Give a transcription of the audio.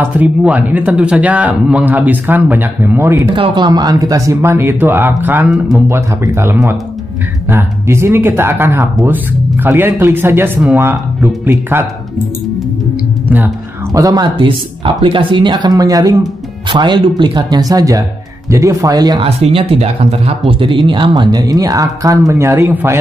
Ribuan. Ini tentu saja menghabiskan banyak memori. Dan kalau kelamaan kita simpan itu akan membuat HP kita lemot. Nah, di sini kita akan hapus. Kalian klik saja semua duplikat. Nah, otomatis aplikasi ini akan menyaring file duplikatnya saja. Jadi file yang aslinya tidak akan terhapus. Jadi ini aman ya. Ini akan menyaring file.